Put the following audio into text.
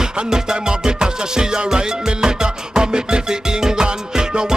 Enough time Margaret Thatcher, she a write me letter. When me play for England. Now.